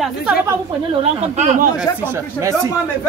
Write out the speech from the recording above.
Si ça ne va pas, vous prenez le rang comme tout le monde. Merci, chef. Merci.